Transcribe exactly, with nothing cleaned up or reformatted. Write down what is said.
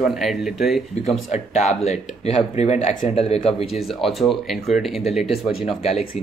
one and it literally becomes a tablet. You have prevent accidental wake up, which is also included in the latest version of Galaxy.